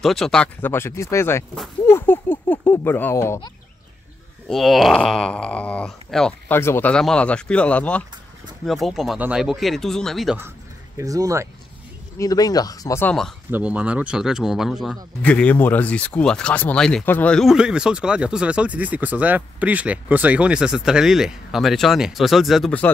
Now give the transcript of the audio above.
Točno tako, zdaj pa še ti splezaj. Uhuhuhu, bravo. Evo, tako se bosta zdaj malo zašpilala dva. Mi pa upamo, da naj bo kateri tu zunaj videl, ker zunaj ni nobenega, sva sama. Da bomo naročila, drugače bomo pa noč. Gremo raziskovat, kaj smo našli? Kaj smo našli? Lej, vesoljsko ladjo, tu so vesoljci tisti, ko so zdaj prišli, ko so jih oni se sestrelili, Američani, so vesoljci zdaj tu prislali.